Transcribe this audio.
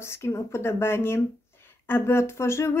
Upodobaniem, aby otworzyły.